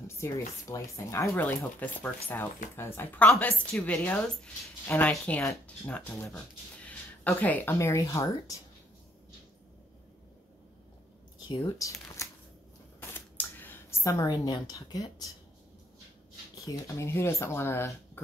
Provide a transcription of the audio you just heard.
Serious splicing. I really hope this works out because I promised 2 videos and I can't not deliver. Okay, A Merry Heart. Cute. Summer in Nantucket. Cute. I mean, who doesn't want to